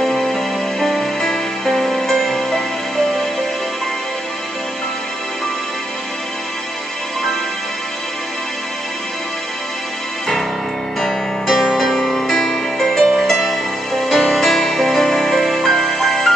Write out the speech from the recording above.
(no speech)